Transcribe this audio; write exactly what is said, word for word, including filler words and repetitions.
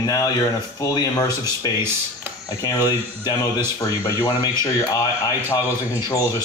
Now you're in a fully immersive space. I can't really demo this for you, but you wanna make sure your eye, eye toggles and controls are